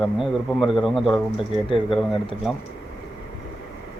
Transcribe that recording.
விருப்பம் இருக்கிறவங்க தொடர்பு கொண்டு கேட்டு இருக்கிறவங்க எடுத்துக்கலாம்.